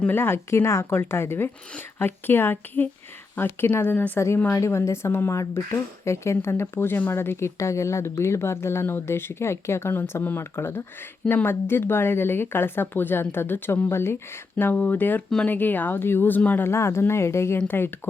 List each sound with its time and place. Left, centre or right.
0.1 s speech: left
4.5 s speech: left
14.6 s speech: left
16.6 s speech: left
17.7 s speech: left